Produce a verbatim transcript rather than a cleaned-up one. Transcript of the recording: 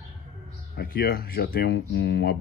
Aqui, ó, já tem um, uma